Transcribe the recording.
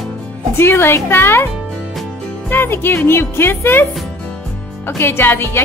Do you like that? Jazzy giving you kisses? Okay, Jazzy, you